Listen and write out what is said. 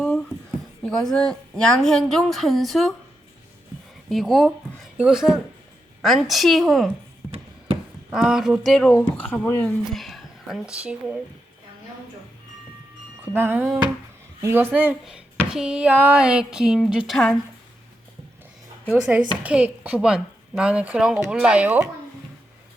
이것은 양현종 선수이고 이것은 안치홍. 아, 롯데로 가버렸는데 안치홍. 양현종. 그 다음 이것은 기아의 김주찬. 이것은 SK 9번. 나는 그런 거 몰라요.